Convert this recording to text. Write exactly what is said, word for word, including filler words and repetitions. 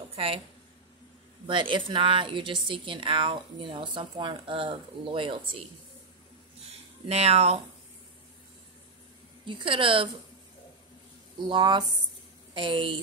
Okay? But if not, you're just seeking out, you know, some form of loyalty. Now, you could have lost a